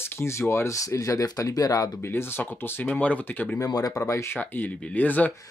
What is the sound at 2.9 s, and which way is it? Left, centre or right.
Speech, left.